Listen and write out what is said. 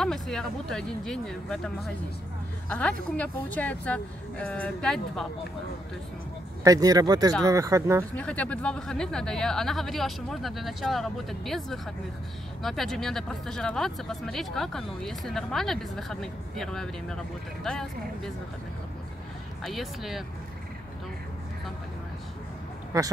Если я работаю один день в этом магазине. А график у меня получается 5-2, по-моему. То есть, ну, 5 дней работаешь, Да. два выходных. То есть мне хотя бы два выходных надо. Она говорила, что можно для начала работать без выходных. Но опять же, мне надо простажироваться, посмотреть, как оно. Если нормально без выходных первое время работать, тогда я смогу без выходных работать. А если, то сам понимаешь. А що?